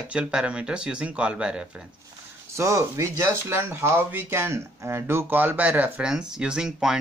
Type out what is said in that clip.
Actual parameters using call by reference. So we just learned how we can do call by reference using.